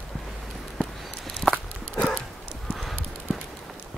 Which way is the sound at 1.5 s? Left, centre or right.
Left.